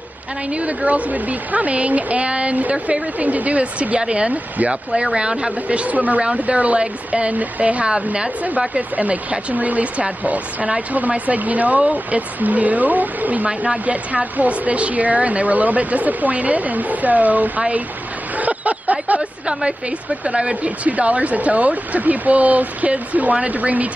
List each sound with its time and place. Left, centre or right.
0.5 s speech: right
3.2 s a woman's voice: right
4.3 s speech: right
4.9 s a woman's voice: right
7.8 s a woman's voice: right
8.9 s speech: right
18.4 s a sound: right
19.4 s speech: right